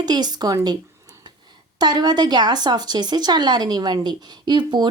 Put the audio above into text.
తీసుకోండి. తరువాత gas off చేసి చల్లారనివ్వండి. ఇవి.